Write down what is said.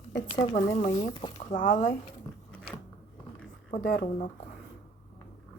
І це вони мені поклали в подарунок.